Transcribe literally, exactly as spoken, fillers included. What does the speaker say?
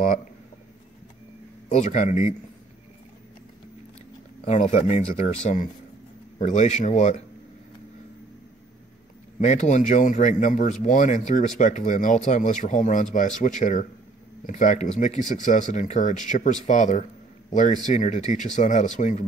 Lot. Those are kind of neat. I don't know if that means that there's some relation or what. Mantle and Jones ranked numbers one and three respectively on the all-time list for home runs by a switch hitter. In fact, it was Mickey's success that encouraged Chipper's father, Larry Senior, to teach his son how to swing from